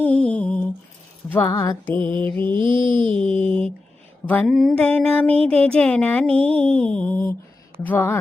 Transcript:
Vagdevi, వందనమిదే Janani.